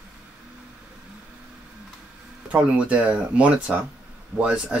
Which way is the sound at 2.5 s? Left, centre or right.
Centre.